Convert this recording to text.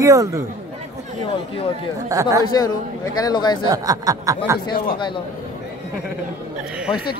কি হ'ল তোৰ? কি হ'ল, কি হ'ল, কি হ'ল? কিবা হৈছে আৰু, সেইকাৰণে লগাইছে। মানে চেঞ্জ লগাই লওঁ। হৈছে।